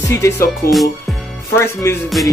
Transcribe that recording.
CJ So Cool first music video.